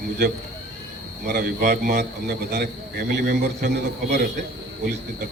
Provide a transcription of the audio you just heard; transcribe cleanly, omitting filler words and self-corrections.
મુજબ અમારા વિભાગમાં તમને બધાને ફેમિલી મેમ્બર છો એમને તો ખબર હશે પોલીસની.